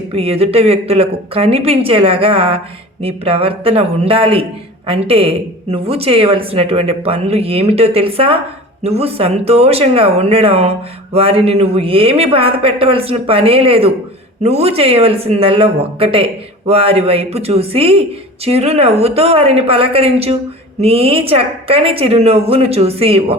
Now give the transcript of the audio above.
ఎదుట వ్యక్తులకు కనిపించేలాగా నీ ప్రవర్తన ఉండాలి. అంటే నువ్వు చేయవలసినటువంటి పనులు ఏమిటో తెలుసా? నువ్వు సంతోషంగా ఉండడం, వారిని నువ్వు ఏమి బాధ పెట్టవలసిన పనే లేదు. నువ్వు చేయవలసిందల్లా ఒక్కటే, వారి వైపు చూసి చిరునవ్వుతో వారిని పలకరించు. నీ చక్కని చిరునవ్వును చూసి.